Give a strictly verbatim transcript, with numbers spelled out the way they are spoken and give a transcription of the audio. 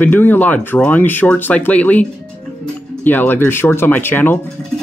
Been doing a lot of drawing shorts like lately. Yeah, like there's shorts on my channel.